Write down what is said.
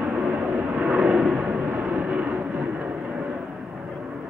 (no speech)